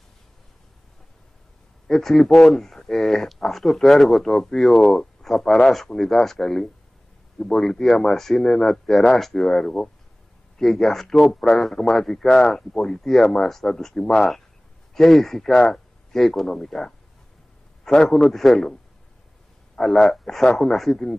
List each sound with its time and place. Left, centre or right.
1.9 s a man's voice: centre
20.0 s speech: centre